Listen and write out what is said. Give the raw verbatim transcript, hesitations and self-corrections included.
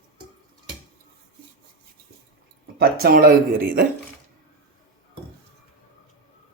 പച്ചമുളക് കീറിയത്.